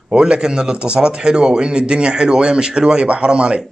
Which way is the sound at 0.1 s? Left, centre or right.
Right.